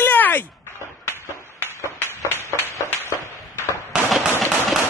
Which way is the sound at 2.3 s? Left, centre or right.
Left.